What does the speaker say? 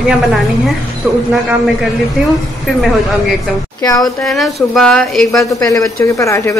बनानी है तो उतना काम मैं कर लेती हूँ, फिर मैं हो जाऊँगी एकदम। क्या होता है ना, सुबह एक बार तो पहले बच्चों के पराठे।